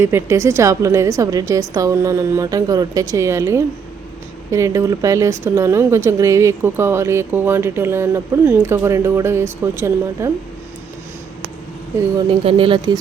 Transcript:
పెట్టేసి చేపలు అనేది సపరేట్ చేస్తూ ఉన్నాను అనమాట. ఇంకా రొట్టె చేయాలి. 2 ఉల్లిపాయలు వేస్తున్నాను. కొంచెం గ్రేవీ ఎక్కువ కావాలి, ఎక్కువ క్వాంటిటీలో అన్నప్పుడు ఇంకొక 2 కూడా వేసుకోవచ్చు అనమాట. ఇదిగోండి, ఇంకా అన్నీ ఇలా తీసి.